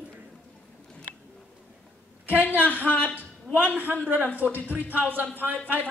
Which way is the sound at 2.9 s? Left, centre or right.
Right.